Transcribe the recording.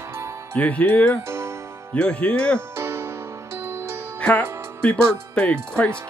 You hear? You hear? Happy birthday, Christ.